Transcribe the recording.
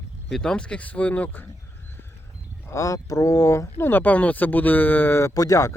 в'єтнамських свинок, а про, ну, напевно, це буде подяка.